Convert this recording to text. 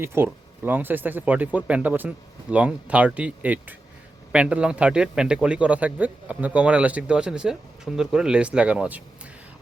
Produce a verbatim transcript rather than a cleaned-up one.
Four long size থাকছে forty four. প্যান্টটা পাচ্ছেন long thirty eight, প্যান্টের long thirty eight, প্যান্টে কলি করা থাকবে, আপনার কমার এলাস্টিক দেওয়া আছে, নিচে সুন্দর করে লেস লাগানো আছে।